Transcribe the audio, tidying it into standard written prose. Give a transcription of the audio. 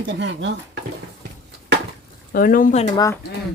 ต่างหากเนาะ เออนมเพิ่นน่ะบ่